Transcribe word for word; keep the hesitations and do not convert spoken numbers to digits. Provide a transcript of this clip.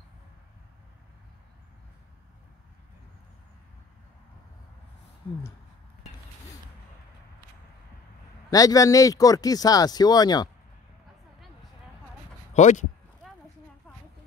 negyvennégykor kiszállsz, jó anya? Hogy?